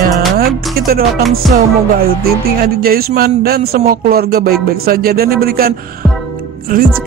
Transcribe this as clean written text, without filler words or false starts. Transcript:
Kita doakan semoga Ayu Ting Ting, Adi Jaisman, dan semua keluarga baik-baik saja dan diberikan rezeki.